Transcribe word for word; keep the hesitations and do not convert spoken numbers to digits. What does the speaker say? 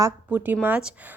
পুঁটি মাছ।